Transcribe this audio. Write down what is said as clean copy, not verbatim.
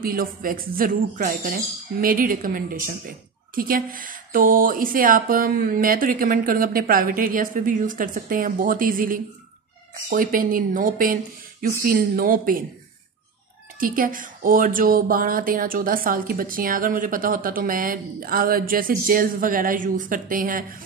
Peel off wax ज़रूर try करें मेरी रिकमेंडेशन पे, ठीक है। तो इसे आप, मैं तो रिकमेंड करूँगा अपने प्राइवेट एरियाज पे भी यूज़ कर सकते हैं बहुत ईजीली, कोई पेन नहीं, no pain, you feel no pain, ठीक है। और जो 12, 13, 14 साल की बच्चियां, अगर मुझे पता होता तो मैं जैसे जेल्स वगैरह यूज़ करते हैं।